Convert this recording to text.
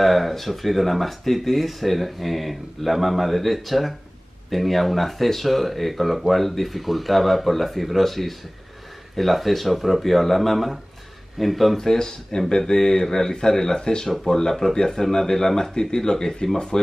Ha sufrido una mastitis en la mama derecha, tenía un acceso, con lo cual dificultaba por la fibrosis el acceso propio a la mama. Entonces, en vez de realizar el acceso por la propia zona de la mastitis, lo que hicimos fue